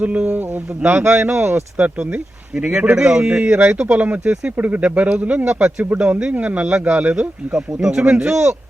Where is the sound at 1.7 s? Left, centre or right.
Right.